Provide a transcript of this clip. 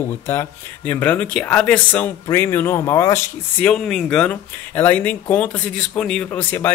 Tá? Lembrando que a versão Premium normal, ela, se eu não me engano, ela ainda encontra-se disponível para você